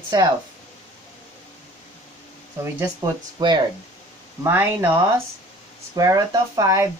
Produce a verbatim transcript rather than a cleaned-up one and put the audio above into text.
Itself. So we just put squared. Minus square root of five.